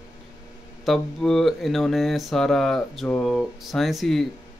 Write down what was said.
तब इन्होंने सारा जो साइंसी।